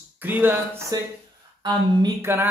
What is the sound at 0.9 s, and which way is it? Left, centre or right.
Speech, right.